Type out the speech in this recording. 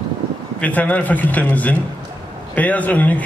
Veteriner Fakültemizin beyaz önlük